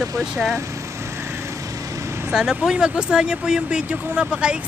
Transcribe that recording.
Ito po siya. Sana po magustuhan niyo po yung video kong napaka.